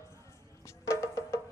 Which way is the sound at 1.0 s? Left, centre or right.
Left.